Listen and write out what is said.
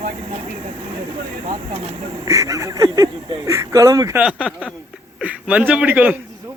குழம்புக்கா? மஞ்சப்பொடி குழம்பு.